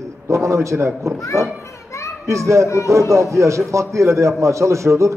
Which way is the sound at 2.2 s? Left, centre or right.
Right.